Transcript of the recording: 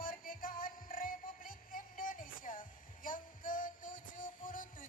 Kemerdekaan Republik Indonesia yang ke-77.